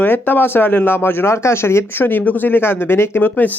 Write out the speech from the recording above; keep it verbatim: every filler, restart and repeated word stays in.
Et tabağı severlerin lahmacunu arkadaşlar yetmiş on yirmi dokuz elli kalbinde beni eklemeyi unutmayın.